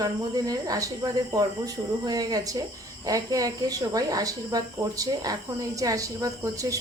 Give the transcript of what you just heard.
জন্মদিনের আশীর্বাদের পর্ব শুরু হয়ে গেছে। একে একে সবাই আশীর্বাদ করছে। এখন এই যে আশীর্বাদ করছে।